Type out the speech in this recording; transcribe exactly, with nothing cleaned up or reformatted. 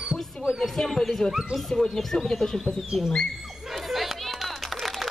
Пусть сегодня всем повезет, и пусть сегодня все будет очень позитивно.